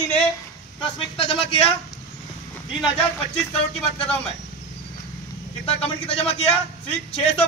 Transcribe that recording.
ने ट्रस्ट में कितना जमा किया? 3025 करोड़ की बात कर रहा हूं मैं। कितना कमेंट कितना जमा किया? सिर्फ 600।